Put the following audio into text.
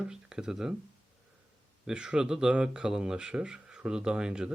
Dikkat edin. Ve şurada daha kalınlaşır. Şurada daha incedir.